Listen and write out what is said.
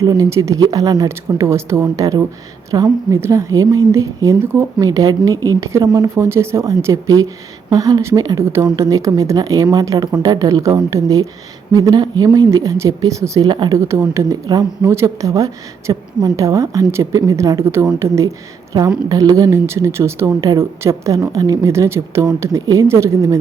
నుంచి దిగి అలా నడుచుకుంటూ వస్తూ ఉంటారు. రామ్, మిథున ఏమైంది, ఎందుకు మీ డాడీని ఇంటికి రమ్మని ఫోన్ చేసావు అని చెప్పి మహాలక్ష్మి అడుగుతూ ఉంటుంది. ఇక మిథున ఏం మాట్లాడకుండా డల్గా ఉంటుంది. మిథున ఏమైంది అని చెప్పి సుశీల అడుగుతూ ఉంటుంది. రామ్ నువ్వు చెప్తావా చెప్పమంటావా అని చెప్పి మిథున అడుగుతూ ఉంటుంది. రామ్ డల్గా నుంచుని చూస్తూ ఉంటాడు. చెప్తాను అని మిథున చెప్తూ ఉంటుంది. ఏం జరిగింది మిథున?